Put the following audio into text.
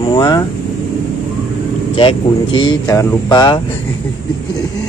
Semua cek kunci, jangan lupa.